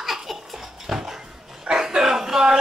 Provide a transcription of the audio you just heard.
Oh God.